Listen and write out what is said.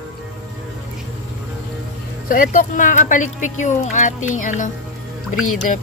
So, ito mga kapalikpik yung ating breeder.